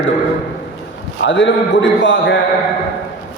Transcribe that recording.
அதிலும் குறிப்பாக.